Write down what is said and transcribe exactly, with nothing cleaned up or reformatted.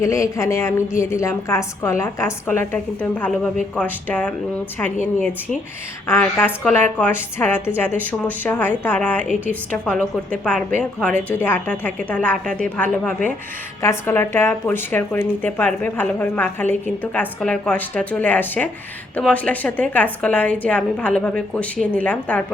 গেলে এখানে আমি দিয়ে দিলাম কাঁচকলা। কাঁচকলাটা কিন্তু আমি ভালোভাবে কষটা ছাড়িয়ে নিয়েছি। আর কাঁচকলার কষ ছাড়াতে যাদের সমস্যা হয় তারা এই টিপসটা ফলো করতে পারবে। ঘরে যদি আটা থাকে তাহলে আটা দিয়ে ভালোভাবে কাঁচকলাটা পরিষ্কার করে নিতে পারবে। ভালোভাবে মাখালেই কিন্তু কাঁচকলার কষটা চলে আসে। তো মশলার সাথে কাঁচকলা এই যে আমি ভালোভাবে কষিয়ে নিলাম, তারপর।